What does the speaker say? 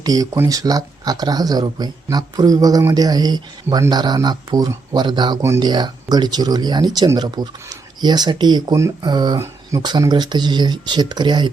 19,11,000 रुपये. नागपूर विभागामध्ये आहे भंडारा, नागपूर, वर्धा, गोंदिया, गडचिरोली आणि चंद्रपूर. यासाठी एकूण नुकसानग्रस्त जे शेतकरी आहेत.